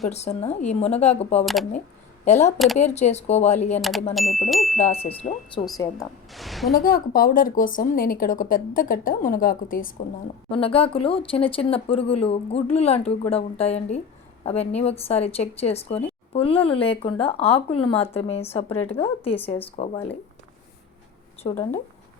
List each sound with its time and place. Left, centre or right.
0.1 s a woman's voice: left
3.8 s speech: centre
4.8 s a woman's voice: left
6.0 s a woman's voice: centre
6.7 s a woman's voice: left
10.5 s a woman's voice: left
21.5 s speech: centre